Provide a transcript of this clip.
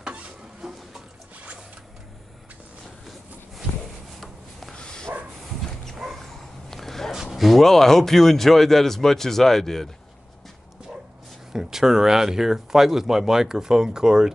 Well, I hope you enjoyed that as much as I did. Turn around here, fight with my microphone cord.